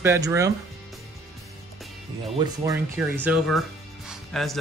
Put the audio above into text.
Bedroom. The wood flooring carries over, as